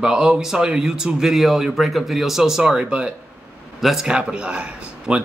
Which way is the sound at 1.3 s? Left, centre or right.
Centre.